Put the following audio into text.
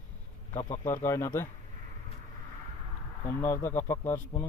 Kapaklar kaynadı. Onlar da kapaklar bunun.